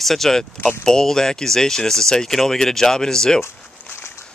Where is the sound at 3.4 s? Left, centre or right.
Left.